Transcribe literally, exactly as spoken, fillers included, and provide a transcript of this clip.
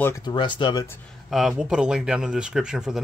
Look at the rest of it. Uh, we'll put a link down in the description for the